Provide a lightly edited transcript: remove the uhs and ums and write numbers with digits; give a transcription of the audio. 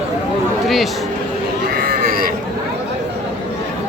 32।